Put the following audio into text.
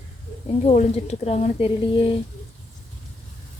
எங்கே ஒளிஞ்சிட்ருக்குறாங்கன்னு தெரியலையே.